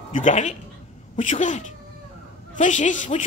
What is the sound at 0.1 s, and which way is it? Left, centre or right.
Speech, left.